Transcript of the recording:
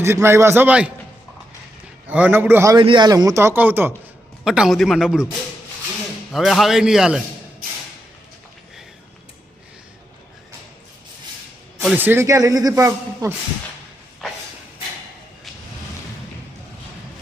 વિઝિટમાં આવ્યા છો ભાઈ. હવે નબળું હવે નહીં હાલે. હું તો કહું તો અટા સુધીમાં નબળું હવે હવે નહીં હાલે. ઓલી સીડી ક્યાં લઈ લીધી?